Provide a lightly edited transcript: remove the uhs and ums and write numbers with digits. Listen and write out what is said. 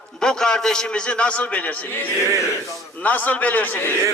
Bu kardeşimizi nasıl bilirsiniz? Nasıl bilirsiniz?